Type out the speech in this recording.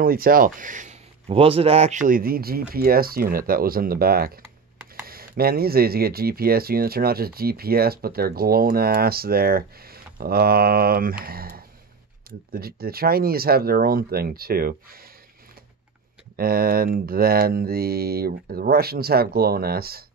Really tell. Was it actually the GPS unit that was in the back? Man, these days you get GPS units. They're not just GPS, but they're GLONASS. They're the Chinese have their own thing too. And then the Russians have GLONASS.